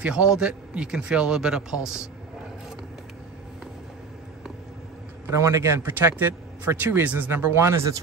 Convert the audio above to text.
If you hold it, you can feel a little bit of pulse. But I want to, again, protect it for two reasons. Number one is it's